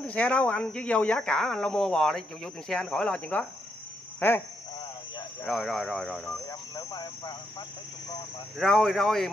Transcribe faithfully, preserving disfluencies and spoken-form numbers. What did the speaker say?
Tiền xe đâu anh chứ vô giá cả anh lo mua bò đi, vụ tiền xe anh khỏi lo chuyện đó ha. À, dạ, dạ. Rồi rồi rồi rồi rồi. Em nếu mà em vào em bắt mấy chục con mà. Rồi rồi.